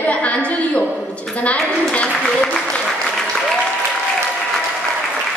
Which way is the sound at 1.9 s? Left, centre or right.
Centre.